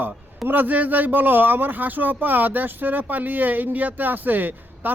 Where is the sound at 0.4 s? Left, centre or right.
Right.